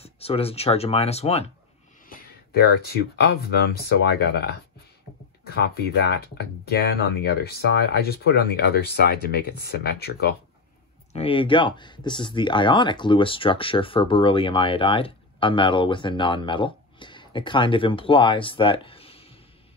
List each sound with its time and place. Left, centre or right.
0.0 s speech: centre
2.0 s a sound: left
3.3 s speech: left
5.5 s speech: left
11.1 s speech: centre